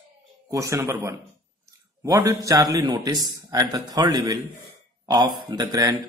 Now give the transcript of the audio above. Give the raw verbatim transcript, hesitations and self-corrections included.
Question number one. What did Charlie notice at the third level of the Grand